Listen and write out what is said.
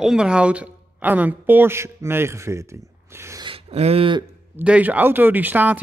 Onderhoud aan een Porsche 914. Deze auto die staat